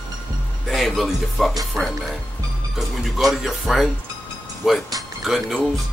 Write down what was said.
They ain't really your fucking friend, man. Because when you go to your friend with good news,